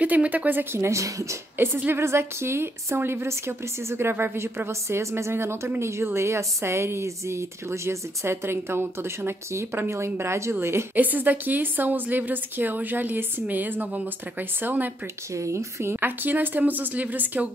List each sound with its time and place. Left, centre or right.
0.0 s a woman's voice: right
0.8 s speech: right
1.6 s a woman's voice: right
11.0 s a woman's voice: right
15.3 s a woman's voice: right